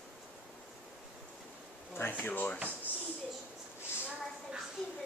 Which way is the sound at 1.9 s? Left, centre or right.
Left.